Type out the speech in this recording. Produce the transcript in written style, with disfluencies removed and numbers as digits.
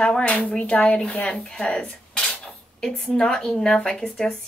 Shower and re-dye it again because it's not enough. I can still see.